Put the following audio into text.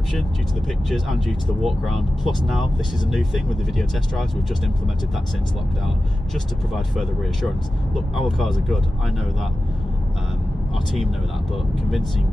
Due to the pictures and due to the walk round. Plus now, this is a new thing with the video test drives. We've just implemented that since lockdown, just to provide further reassurance. Look, our cars are good, I know that, our team know that, but convincing